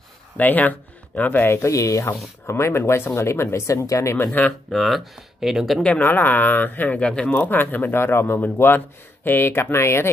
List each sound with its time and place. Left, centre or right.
0.4 s speech: left
1.5 s speech: left
2.4 s speech: left
4.2 s speech: left
4.6 s speech: centre
5.9 s a man's voice: left
7.0 s speech: centre
7.3 s a man's voice: left